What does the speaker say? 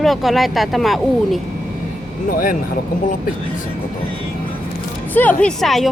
Haluatko laittaa tämä uuni? No en halua, kun mulla on pizza kotona. Syö pizzaa.